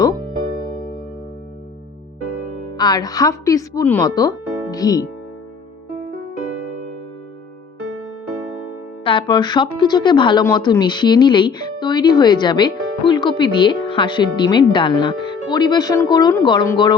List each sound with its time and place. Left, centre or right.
2.7 s speech: centre
9.0 s speech: centre